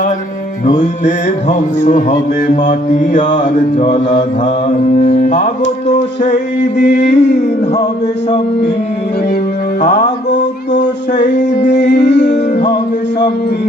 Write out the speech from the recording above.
নইলে ধ্বংস হবে মাটি আর জলাধার। আগত সেই দিন হবে সব বিলীন, আগত সেই দিন হবে সব।